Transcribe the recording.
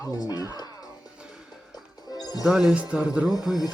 Ух. Далі стардропи.